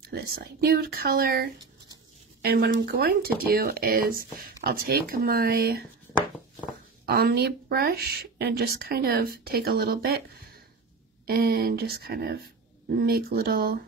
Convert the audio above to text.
This like nude color. And what I'm going to do is I'll take my Omnibrush and just kind of take a little bit and just kind of make little